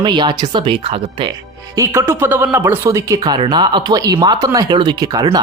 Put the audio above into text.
ಯಾಚಿಸಬೇಕಾಗತ್ತೆ. ಈ ಕಟು ಪದವನ್ನ ಬಳಸೋದಿಕ್ಕೆ ಕಾರಣ ಅಥವಾ ಈ ಮಾತನ್ನ ಹೇಳೋದಿಕ್ಕೆ ಕಾರಣ.